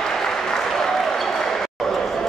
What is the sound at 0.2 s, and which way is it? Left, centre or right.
Applause, centre.